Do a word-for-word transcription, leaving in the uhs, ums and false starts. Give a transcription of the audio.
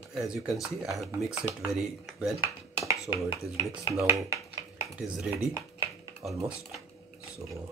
As you can see, I have mixed it very well. So it is mixed now, it is ready almost. So.